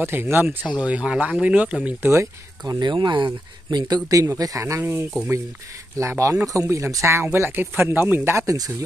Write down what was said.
Có thể ngâm xong rồi hòa loãng với nước là mình tưới. Còn nếu mà mình tự tin vào cái khả năng của mình là bón nó không bị làm sao, với lại cái phân đó mình đã từng sử dụng.